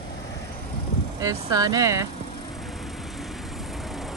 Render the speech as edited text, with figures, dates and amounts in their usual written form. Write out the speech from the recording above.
Efsane.